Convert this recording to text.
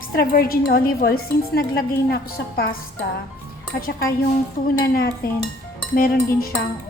Extra virgin olive oil, since naglagay na ako sa pasta, at saka yung tuna natin, meron din siyang